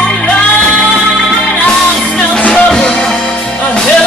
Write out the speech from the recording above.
Lord, I smell trouble ahead.